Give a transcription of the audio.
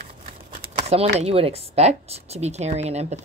Someone that you would expect to be caring and empathetic.